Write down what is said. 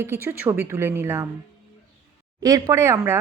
কিছু ছবি তুলে নিলাম। এরপরে আমরা।